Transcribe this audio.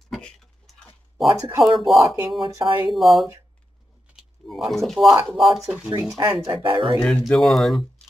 Lots of color blocking, which I love. Lots of block, lots of 310s, I bet, right? There's the one.